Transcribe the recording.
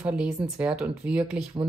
Lesenswert und wirklich wunderbar.